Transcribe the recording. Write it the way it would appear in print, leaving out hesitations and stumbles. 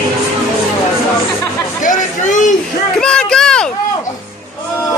Get it, Drew! Come on, go!